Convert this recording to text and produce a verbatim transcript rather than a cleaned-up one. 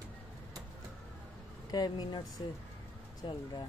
कै मिनट से चल रहा है।